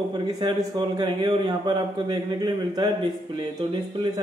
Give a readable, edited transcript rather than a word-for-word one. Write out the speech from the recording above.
ऊपर की side scroll करेंगे और यहाँ पर आपको देखने के लिए मिलता है डिस्प्ले। तो डिस्प्ले।